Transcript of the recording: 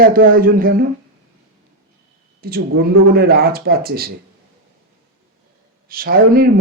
এত আয়োজন কেন? কিছু গণ্ডগোলের আঁচ পাচ্ছে সে। সায়নীর।